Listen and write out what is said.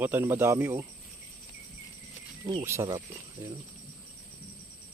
Tayo na madami oh. Oh, sarap. Ayan oh.